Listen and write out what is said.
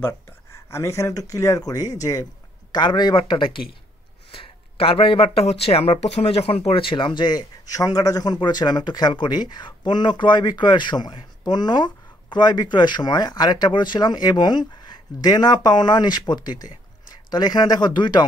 বাট্টা। আমি এখানে একটু ক্লিয়ার করি যে কারবারি বাট্টাটা কি। কারবারি বাট্টা হচ্ছে আমরা প্রথমে যখন পড়েছিলাম যে সংজ্ঞাটা যখন পড়েছিলাম, একটু খেয়াল করি, পণ্য ক্রয় বিক্রয়ের সময়, পণ্য ক্রয় বিক্রয়ের সময় আরেকটা পড়েছিলাম এবং দেনা পাওনা নিষ্পত্তিতে। তাহলে এখানে দেখো দুইটা।